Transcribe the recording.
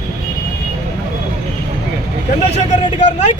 చంద్రశేఖర్ రెడ్డి గారి.